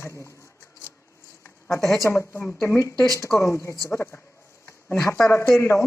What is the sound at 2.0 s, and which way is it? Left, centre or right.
Speech, left.